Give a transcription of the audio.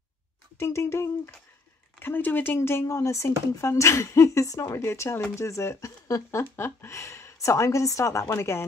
Ding, ding, ding. Can I do a ding, ding on a sinking fund? It's not really a challenge, is it? So I'm going to start that one again.